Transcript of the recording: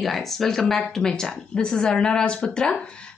Guys, welcome back to my channel. This is Aruna Rajputra.